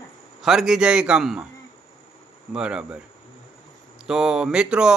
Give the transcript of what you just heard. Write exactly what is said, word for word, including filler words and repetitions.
હરગી જાય કામમાં, બરાબર. તો મિત્રો.